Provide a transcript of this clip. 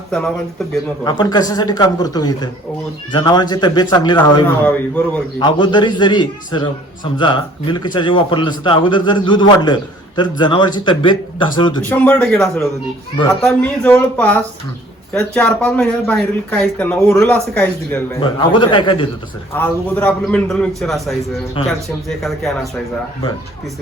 जनावरांची तब्येत महत्वाची. आपण कशासाठी काम करतो इथं? हो, जनावरांची तब्येत चांगली राहावी म्हणून. राहावी, बरोबर की. अगोदरच जरी सर समजा मिल्क चार्जर वापरलं नसतं तर अगोदर जरी दूध वाढलं तर जनावरांची तब्येत ढासळत होती. 100% ढासळत होती. आता मी जवळपास त्या 4-5 महिन्यात बाहेरील काहीच त्यांना ओरल असं काहीच दिलेलं नाही. अगोदर काय काय देत होता सर? अगोदर आपलं मिनरल मिक्सचर असायचं, कॅल्शियमचा एखादा कॅन असायचा. 30.